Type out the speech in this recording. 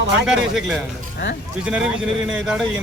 Compare చేసేయలేదండి. Visionary విజనరీని అవుతాడు ఈయన.